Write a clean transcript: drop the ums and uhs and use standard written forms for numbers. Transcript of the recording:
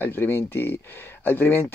Altrimenti.